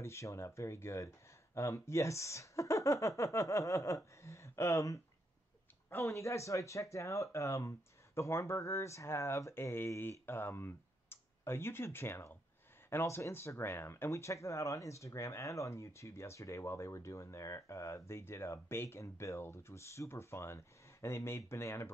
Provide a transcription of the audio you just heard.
Showing up. Very good. Yes. Oh, and you guys, so I checked out the Hornbergers have a YouTube channel and also Instagram. And we checked them out on Instagram and on YouTube yesterday while they were doing their, they did a bake and build, which was super fun. And they made banana